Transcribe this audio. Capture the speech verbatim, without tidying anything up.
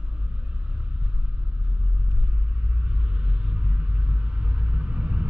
(no speech)